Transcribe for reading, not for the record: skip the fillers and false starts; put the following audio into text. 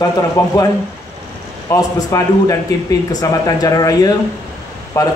Tuan-tuan dan puan-puan, Ops Bersepadu dan kempen keselamatan jalan raya pada